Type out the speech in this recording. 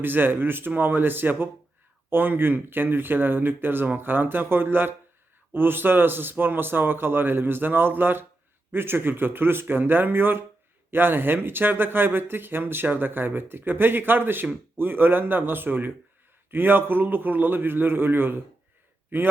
Bize virüslü muamelesi yapıp 10 gün kendi ülkelerine döndükleri zaman karantina koydular. Uluslararası spor müsabakalarını elimizden aldılar. Birçok ülke turist göndermiyor. Yani hem içeride kaybettik hem dışarıda kaybettik. Ve peki kardeşim, bu ölenler nasıl ölüyor? Dünya kuruldu kurulalı birileri ölüyordu. Dünya